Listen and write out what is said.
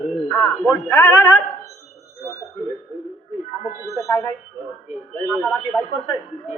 হ্যাঁ, কামড় কি ভূতে খায় নাই? মাথাটা কি বাই করছে?